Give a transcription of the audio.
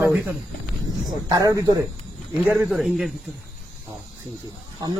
ভিতরে। তারের ভিতরে, ইন্ডিয়ার ভিতরে। ইন্ডিয়ার ভিতরে। হ্যাঁ, চিনছি। আমরা।